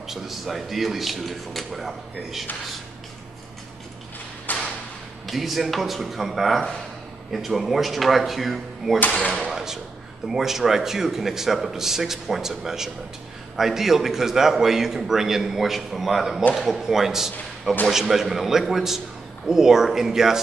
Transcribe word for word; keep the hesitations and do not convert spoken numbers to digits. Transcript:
So this is ideally suited for liquid applications. These inputs would come back into a Moisture I Q moisture analyzer. The Moisture I Q can accept up to six points of measurement. Ideal because that way you can bring in moisture from either multiple points of moisture measurement in liquids or in gas.